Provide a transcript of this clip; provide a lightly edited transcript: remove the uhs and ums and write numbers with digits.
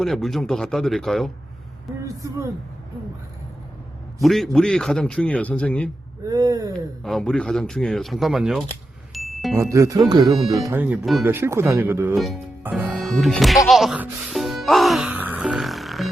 물 좀 더 갖다 드릴까요? 물 있으면 좀, 물이 가장 중요해요, 선생님. 예. 아, 물이 가장 중요해요. 잠깐만요. 아, 내 트렁크 여러분들 다행히 물을 내가 싣고 다니거든. 아, 어르신.